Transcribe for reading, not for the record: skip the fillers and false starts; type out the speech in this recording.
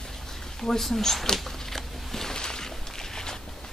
8 штук.